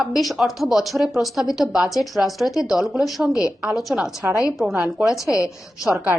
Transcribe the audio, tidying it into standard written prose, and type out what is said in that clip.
২৬ অর্থ বছরে প্রস্তাবিত বাজেট রাজনৈতিক দলগুলোর সঙ্গে আলোচনা ছাড়াই প্রণয়ন করেছে সরকার।